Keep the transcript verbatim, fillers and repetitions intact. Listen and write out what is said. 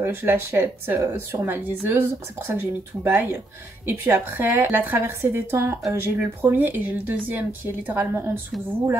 Je l'achète sur ma liseuse, c'est pour ça que j'ai mis to buy. Et puis après, La Traversée des Temps, j'ai lu le premier et j'ai le deuxième qui est littéralement en dessous de vous là.